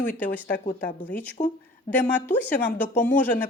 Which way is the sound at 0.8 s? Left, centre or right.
Left.